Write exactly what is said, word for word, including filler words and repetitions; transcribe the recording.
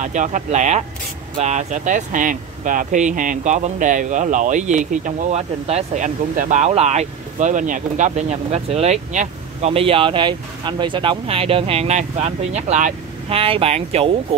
Cho khách lẻ và sẽ test hàng, và khi hàng có vấn đề, có lỗi gì khi trong quá trình test thì anh cũng sẽ báo lại với bên nhà cung cấp để nhà cung cấp xử lý nhé. Còn bây giờ thì anh Phi sẽ đóng hai đơn hàng này, và anh Phi nhắc lại hai bạn chủ của.